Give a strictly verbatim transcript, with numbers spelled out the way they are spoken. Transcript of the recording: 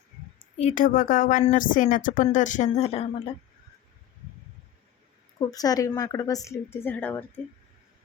इथं बघा, वानर सेनाचं पण दर्शन झालं आम्हाला. खूप सारी माकडं बसली होती झाडावरती.